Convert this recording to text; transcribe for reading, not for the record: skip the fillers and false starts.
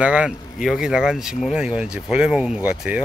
여기 나간 친구는 이건 이제 벌레 먹은 것 같아요.